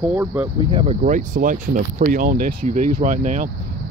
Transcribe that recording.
Ford, but we have a great selection of pre-owned SUVs right now.